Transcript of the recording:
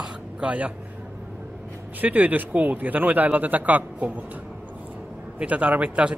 Nahkaa ja sytytyskuutiota. Noita ei laiteta kakkuun, mutta niitä tarvittaa.